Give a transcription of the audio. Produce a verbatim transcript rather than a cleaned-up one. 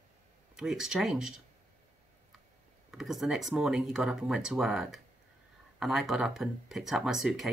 We exchanged, because the next morning he got up and went to work, and I got up and picked up my suitcase.